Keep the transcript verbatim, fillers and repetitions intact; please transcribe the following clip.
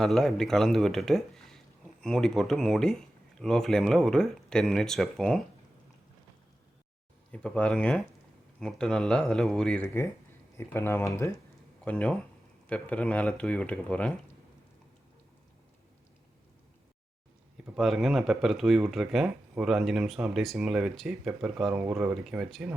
நல்லா இப்படி கலந்து விட்டுட்டு மூடி போட்டு மூடி லோ ஃப்ளேமில் ஒரு டென் மினிட்ஸ் வைப்போம். இப்போ பாருங்கள், முட்டை நல்லா அதில் ஊறி இருக்குது. இப்போ நான் வந்து கொஞ்சம் பெப்பரை மேலே தூவி விட்டுக்க போகிறேன். இப்போ பாருங்கள், நான் பெப்பரை தூவி விட்ருக்கேன். ஒரு அஞ்சு நிமிஷம் அப்படியே சிம்மில் வச்சு பெப்பர் காரம் ஊறுற வரைக்கும் வச்சு.